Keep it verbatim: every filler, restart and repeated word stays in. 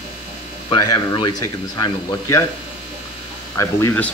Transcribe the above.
but I haven't really taken the time to look yet. I believe this